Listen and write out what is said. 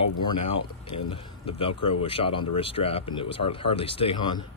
All worn out, and the Velcro was shot on the wrist strap, and it was hardly stay on.